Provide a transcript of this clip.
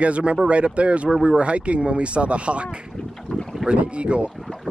You guys remember right up there is where we were hiking when we saw the hawk or the eagle.